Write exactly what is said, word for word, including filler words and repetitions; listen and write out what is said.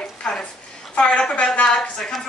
Kind of fired up about that because I come from